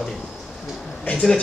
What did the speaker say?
点。哎，这个。